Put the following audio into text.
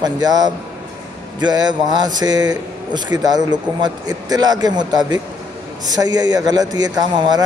पंजाब जो है वहाँ से उसकी दारुल हुकूमत इत्तला के मुताबिक सही है या गलत, ये काम हमारा।